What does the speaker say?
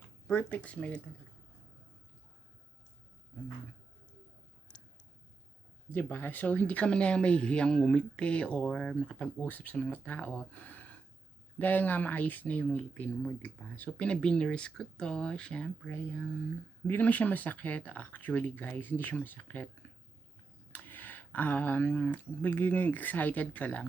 Perfect smile talaga. Diba? So, hindi ka man na mahihiyang ngumiti or makapag-usap sa mga tao. Dahil nga maayos na yung ngipin mo, diba? So, pinabiners ko to. Syempre, yan. Hindi naman siya masakit. Actually, guys, hindi siya masakit. Magiging excited ka lang.